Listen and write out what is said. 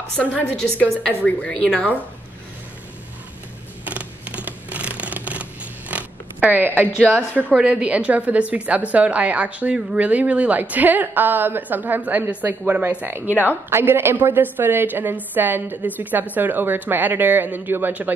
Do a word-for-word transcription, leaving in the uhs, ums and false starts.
Sometimes it just goes everywhere, you know? All right, I just recorded the intro for this week's episode. I actually really, really liked it. Um, sometimes I'm just like, what am I saying, you know? I'm gonna import this footage and then send this week's episode over to my editor and then do a bunch of like